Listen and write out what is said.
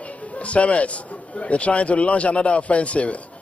Semes, they're trying to launch another offensive.